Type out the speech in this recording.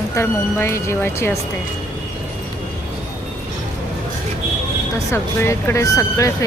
तर मुंबई जीवाची असते. तर सगळीकडे सगळे.